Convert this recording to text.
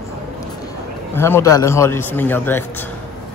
Den här modellen har liksom inga direkt.